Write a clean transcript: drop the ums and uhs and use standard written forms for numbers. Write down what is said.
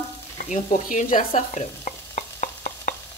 E um pouquinho de açafrão.